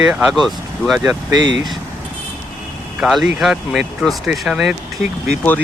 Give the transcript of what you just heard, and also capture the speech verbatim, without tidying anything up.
August দু হাজার তেইশ কালীঘাট মেট্রো স্টেশনের ঠিক বিপরীত।